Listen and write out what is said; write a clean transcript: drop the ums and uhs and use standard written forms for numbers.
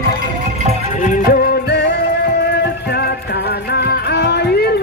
Indonesia tanah air.